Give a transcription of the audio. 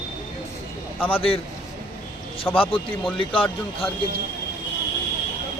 আমাদের সভাপতি মল্লিকার্জুন খার্গেজি।